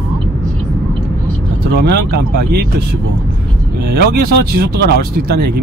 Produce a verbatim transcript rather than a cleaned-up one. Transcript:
자, 들어오면 깜빡이 끄시고, 예, 여기서 지속도가 나올 수도 있다는 얘기입니다.